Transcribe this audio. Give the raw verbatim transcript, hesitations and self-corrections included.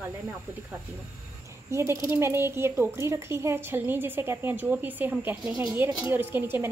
है, मैं आपको दिखाती हूँ। ये देखें जी, मैंने एक ये टोकरी रख ली है, छलनी जिसे कहते हैं, जो भी इसे हम कहते हैं, ये रख ली और इसके नीचे मैंने।